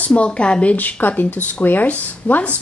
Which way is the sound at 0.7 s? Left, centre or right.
Left.